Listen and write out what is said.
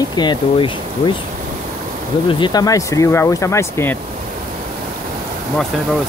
Quente hoje. Os outros dias tá mais frio, já hoje tá mais quente. Mostrando pra vocês.